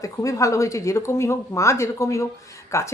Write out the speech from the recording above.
খুবই ভালো হয়েছে, যেরকমই হোক মা যেরকমই হোক কাছে।